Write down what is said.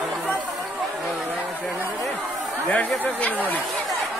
देखेको।